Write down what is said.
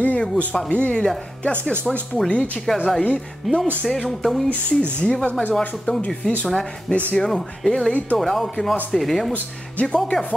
Amigos, família, que as questões políticas aí não sejam tão incisivas, mas eu acho tão difícil, né, nesse ano eleitoral que nós teremos. De qualquer forma,